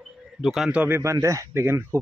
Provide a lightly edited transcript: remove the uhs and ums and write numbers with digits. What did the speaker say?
दुकान तो अभी बंद है, लेकिन खूब।